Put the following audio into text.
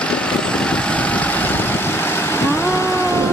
(no speech)